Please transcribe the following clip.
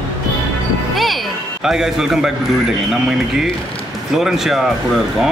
Hey. Hi guys, welcome back to Do It Again. நம்ம இன்னைக்கு ஃப்ளோரன்ஷியா கூட இருக்கோம்.